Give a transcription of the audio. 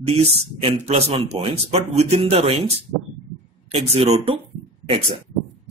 these n plus 1 points, but within the range x0 to xn.